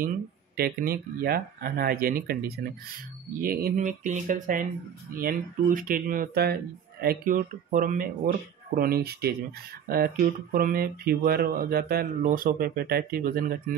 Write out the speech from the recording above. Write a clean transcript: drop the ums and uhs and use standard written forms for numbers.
Technique या unhygienic condition है। ये इनमें क्लिनिकल साइन यानी टू स्टेज में होता है, एक्यूट फॉर्म में और क्रोनिक स्टेज में। एक्यूट फॉर्म में फीवर हो जाता है, loss of appetite, वजन घटने।